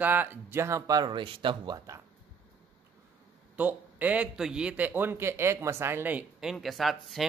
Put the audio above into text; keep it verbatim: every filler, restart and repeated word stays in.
का जहाँ पर रिश्ता हुआ था। तो एक तो ये थे उनके एक मसाइल नहीं, इनके साथ।